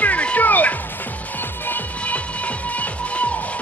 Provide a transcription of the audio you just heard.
Feeling good.